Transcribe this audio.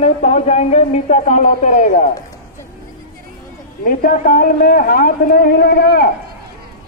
नहीं पहुंच जाएंगे, मीता काल होते रहेगा। मीता काल में हाथ नहीं हिलेगा।